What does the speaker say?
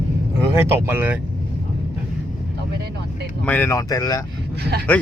เออให้ตกมาเลย เราไม่ได้นอนเต็นท์หรอก ไม่ได้นอนเต็นท์แล้ว เฮ้ย